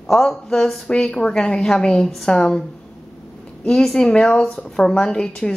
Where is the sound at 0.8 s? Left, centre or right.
Centre.